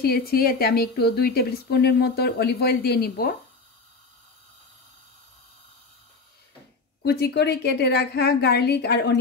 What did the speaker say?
দিয়েছি, এতে আমি একটু 2 টেবিল স্পুনের মতো অলিভ অয়েল দিয়ে নিব। কুচি করে কেটে রাখা গার্লিক আর।